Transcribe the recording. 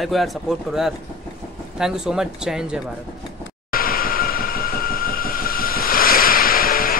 को यार सपोर्ट करो यार। Thank you so much. जय हिंद, जय भारत।